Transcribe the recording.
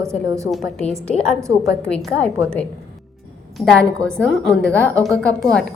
దోశలు super tasty and super క్విక్గా అయిపోతాయి. దానికోసం ముందుగా ఒక కప్పు.